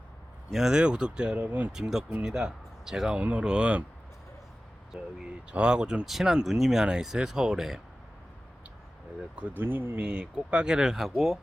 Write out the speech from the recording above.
안녕하세요 구독자 여러분, 김덕구입니다. 제가 오늘은 저하고 좀 친한 누님이 하나 있어요, 서울에. 그래서 그 누님이 꽃가게를 하고